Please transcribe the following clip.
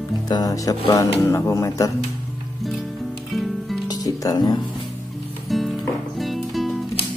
Kita siapkan avometer digitalnya.